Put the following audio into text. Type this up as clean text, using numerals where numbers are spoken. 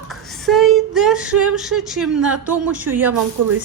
Все й дешевше, чим на тому, що я вам колись.